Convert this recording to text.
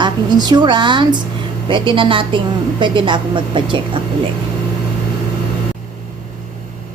Aking insurance, pwede na akong magpa-check up ulit.